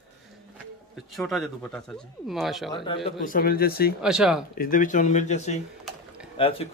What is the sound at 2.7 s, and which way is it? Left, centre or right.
Speech, left.